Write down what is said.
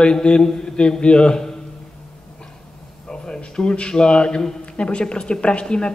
Indem wir auf einen Stuhl schlagen. Nebo že prostě praštíme.